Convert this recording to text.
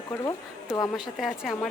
করব। তো আমার সাথে আছে আমার।